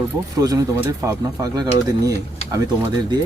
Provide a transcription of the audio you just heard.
করবো। প্রয়োজনে তোমাদের পাবনা পাগলা গারদে নিয়ে আমি তোমাদের দিয়ে।